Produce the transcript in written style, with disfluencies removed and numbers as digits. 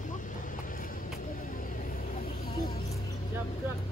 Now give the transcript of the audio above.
Siap gerak.